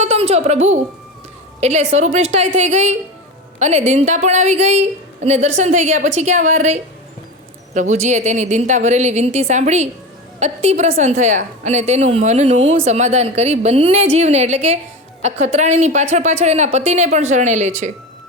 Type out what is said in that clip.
પુરુષોત્તમ છો પ્રભુ. એટલે સ્વરૂપ નિષ્ઠા થઈ ગઈ અને દીનતા પણ આવી ગઈ અને દર્શન થઈ ગયા પછી ક્યાં વાર રહી? પ્રભુજીએ તેની દીનતા ભરેલી વિનંતી સાંભળી અતિ પ્રસન્ન થયા અને તેનું મનનું સમાધાન કરી બંને જીવને, એટલે કે આ ખતરાણીની પાછળ પાછળ એના પતિને પણ શરણે લે છે.